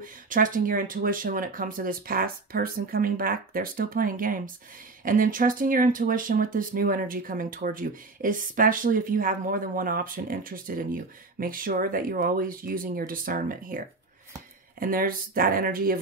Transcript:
Trusting your intuition when it comes to this past person coming back. They're still playing games. And then trusting your intuition with this new energy coming towards you, especially if you have more than one option interested in you. Make sure that you're always using your discernment here. And there's that energy of